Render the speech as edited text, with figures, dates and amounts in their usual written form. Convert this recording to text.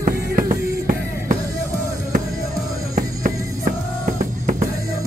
우리를 위해.